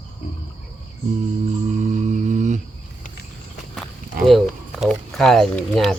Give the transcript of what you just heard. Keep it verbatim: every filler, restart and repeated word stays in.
อืม เนี่ยเขาค่ายาก